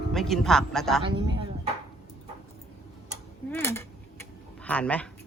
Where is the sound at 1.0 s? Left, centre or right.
Centre.